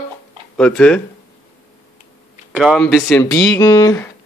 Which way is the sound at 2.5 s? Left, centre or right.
Centre.